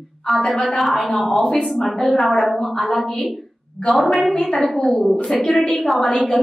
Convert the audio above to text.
ఆ తర్వాత ఆయన ఆఫీస్ మంటలు రావడము, అలాగే గవర్నమెంట్ ని తనకు సెక్యూరిటీ కావాలి, గన్.